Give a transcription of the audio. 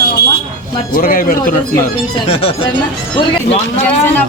ఊరగాయ పెడుతున్నట్టున్నారు. సరేనా? ఊరగాయ జనసేన.